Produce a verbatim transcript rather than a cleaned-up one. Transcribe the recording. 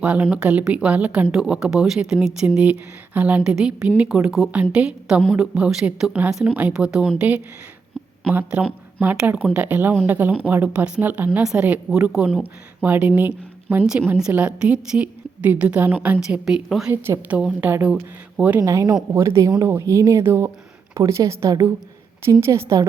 వాళ్ళను కలిపి వాళ్ళకంటూ ఒక భవిష్యత్తునిచ్చింది. అలాంటిది పిన్ని కొడుకు అంటే తమ్ముడు భవిష్యత్తు నాశనం అయిపోతూ ఉంటే మాత్రం మాట్లాడకుండా ఎలా ఉండగలం? వాడు పర్సనల్ అన్నా సరే ఊరుకోను, వాడిని మంచి మనిషిలా తీర్చి దిద్దుతాను అని చెప్పి రోహిత్ చెప్తూ ఉంటాడు. ఓరి నాయనో, ఓరి దేవుడో, ఈయనేదో పొడి చేస్తాడు, చించేస్తాడు.